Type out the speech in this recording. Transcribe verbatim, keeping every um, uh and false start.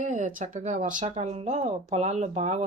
చక్కగా వర్షాకాలంలో పొలాల్లో బాగా.